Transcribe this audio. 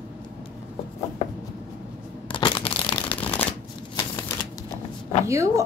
You